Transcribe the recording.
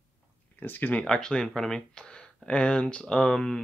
Excuse me, actually in front of me. And